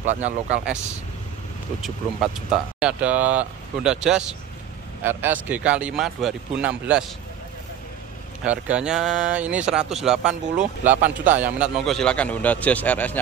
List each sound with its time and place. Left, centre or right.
0.0 s speech: right
1.8 s speech: centre
8.5 s speech: centre